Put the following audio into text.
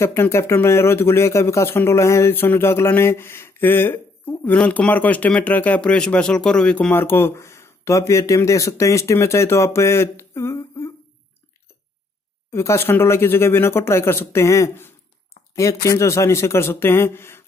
Captain बने रोहित गुलिया का, विकास खंडोला है, सोनू जागला ने विनोद कुमार को इस टीम में ट्राई किया, प्रवेश बैसल को, रवि कुमार को। तो आप ये टीम देख सकते हैं। इस टीम में चाहे तो आप विकास खंडोला की जगह विनय को ट्राई कर सकते हैं, एक चेंज आसानी से कर सकते हैं।